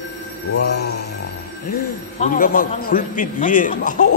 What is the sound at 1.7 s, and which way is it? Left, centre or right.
A man's voice, left.